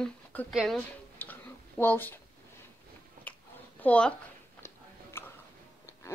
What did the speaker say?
Cooking roast pork.